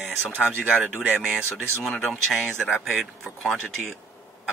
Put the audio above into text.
And sometimes you gotta do that, man. So this is one of them chains that I paid for quantity.